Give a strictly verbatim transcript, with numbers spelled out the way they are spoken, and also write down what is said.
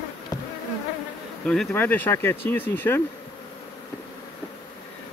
Então a gente vai deixar quietinho esse enxame.